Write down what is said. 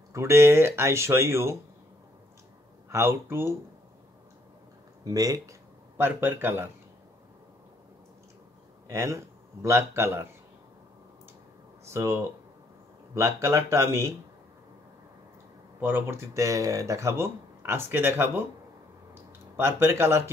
Today I show you how to make purple color and black color. So black কালারটা আমি পরবর্তীতে দেখাবো, আজকে দেখাবো পার্পল কালার।